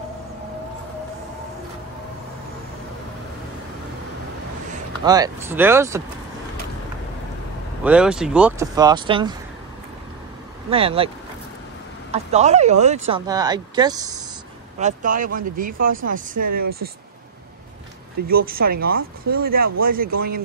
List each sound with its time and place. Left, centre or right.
5.0 s speech: centre
7.8 s speech: centre
10.7 s speech: centre
12.1 s speech: centre
14.8 s speech: right
18.2 s speech: right